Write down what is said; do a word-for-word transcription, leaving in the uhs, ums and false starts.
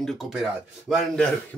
De cooperatie. Waren er.